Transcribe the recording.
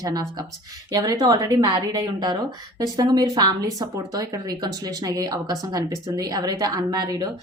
Ten of Cups. ఎవరైతే already married అయి ఉంటారో ఖచ్చితంగా మీరు ఫ్యామిలీ సపోర్ట్తో ఇక్కడ రీకన్సిలేషన్ అయ్యే అవకాశం కనిపిస్తుంది. ఎవరైతే అన్మ్యారీడో